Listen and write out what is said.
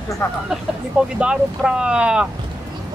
Me convidaram para.